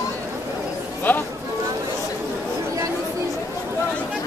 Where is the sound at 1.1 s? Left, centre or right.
Left.